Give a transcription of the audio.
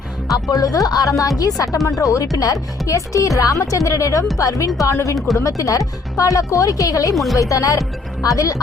அப்பொழுது அறந்தாங்கி சட்டமன்ற உறுப்பினர் ST ராமச்சந்திரனிடம் பர்வீன் பானுவின் குடும்பத்தினர் பல கோரிக்கைகளை முன்வைத்தனர். அதில்